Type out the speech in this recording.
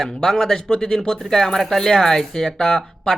বাংলাদেশ প্রতিদিন পত্রিকায় আমার একটা লেখা আইছে, একটা।